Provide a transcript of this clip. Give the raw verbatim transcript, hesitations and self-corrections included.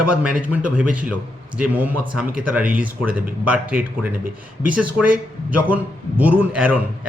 হায়দ্রাবাদ ম্যানেজমেন্টও ভেবেছিল যে মোহাম্মদ শামিকে তারা রিলিজ করে দেবে বা ট্রেড করে নেবে, বিশেষ করে যখন বরুণ অ্যারন।